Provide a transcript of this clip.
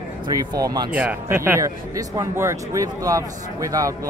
3-4 months a year. This one works with gloves, without gloves.